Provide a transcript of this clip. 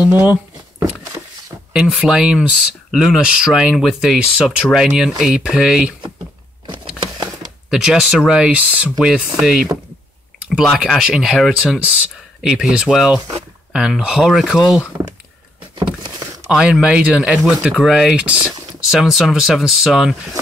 More. In Flames, Lunar Strain with the Subterranean EP. The Jester Race with the Black Ash Inheritance EP as well. And Whoracle. Iron Maiden, Edward the Great, Seventh Son of a Seventh Son.